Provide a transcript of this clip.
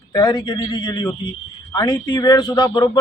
तयारी केलेली गेली होती आणि ती वेळसुद्धा बरोबर.